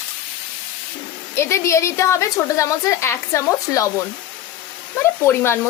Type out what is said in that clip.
এতে দিয়ে দিতে হবে ছোট চামচের 1 চামচ লবণ, মানে পরিমাণ।